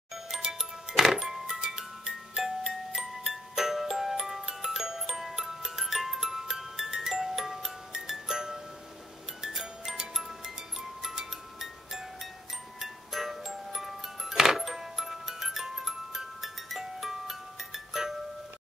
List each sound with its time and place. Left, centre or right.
0.1 s music: centre